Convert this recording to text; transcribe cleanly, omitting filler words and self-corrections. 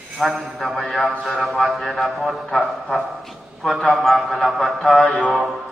Handa mayaṃ sarapaññena buddhamaṅgalapāṭhayo